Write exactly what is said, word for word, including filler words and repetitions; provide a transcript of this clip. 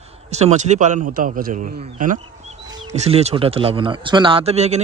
इसमें मछली पालन होता होगा जरूर, है ना, इसलिए छोटा तालाब बना। इसमें नहाते भी है कि नहीं?